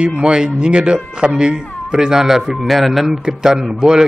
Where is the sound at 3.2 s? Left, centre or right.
Centre.